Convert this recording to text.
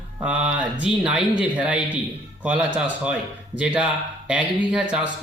G9 যে variety কলা চাষ হয়, যেটা 1 বিঘা চাষ।